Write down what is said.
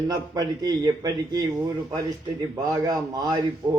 చిన్నప్పటికీ ఇప్పటికీ ఊరు పరిస్థితి బాగా మారిపో.